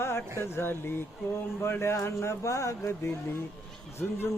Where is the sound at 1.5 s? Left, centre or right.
Left.